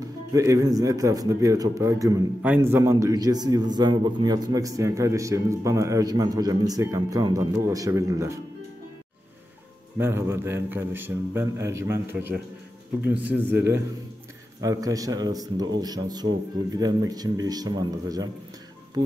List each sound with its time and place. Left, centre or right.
0.0 s a man's voice: centre
9.9 s a man's voice: centre